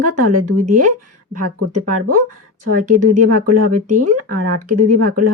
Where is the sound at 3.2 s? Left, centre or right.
Right.